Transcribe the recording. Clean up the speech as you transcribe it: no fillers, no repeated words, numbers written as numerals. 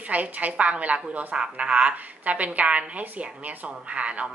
ใช้ฟังเวลาคุยโทรศัพท์นะคะ จะเป็นการให้เสียงเนี่ยส่งผ่านออกมา